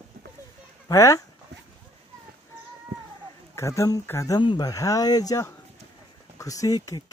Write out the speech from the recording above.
भैया कदम कदम बढ़ाए जाओ खुशी के।